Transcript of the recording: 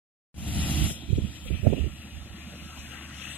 (no speech)